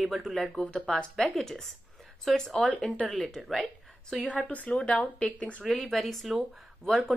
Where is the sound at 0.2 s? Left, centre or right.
Centre.